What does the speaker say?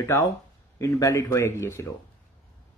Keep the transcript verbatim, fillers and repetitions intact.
এটাও ইনভ্যালিড হয়ে গিয়েছিল।